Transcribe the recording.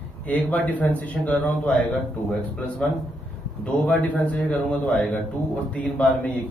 एक बार डिफ्रेंसिएशन कर रहा हूं तो आएगा 2x plus 1, दो बार डिफ्रेंसिएशन करूंगा तो आएगा 2, और तीन बार में ये।